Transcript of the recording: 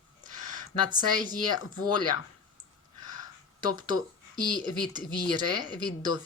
На це є воля. Тобто і від віри, від довіри.